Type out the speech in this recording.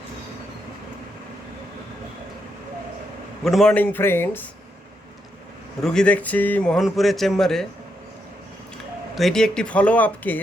Good morning friends, রুগী দেখছি মোহনপুরের চেম্বারে। তো এটি একটি follow up case.